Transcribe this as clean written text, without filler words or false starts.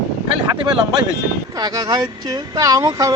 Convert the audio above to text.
খালি হাতে পায়ে লম্বাই হয়েছে। কাকা খাইছে তা আমও খাবে।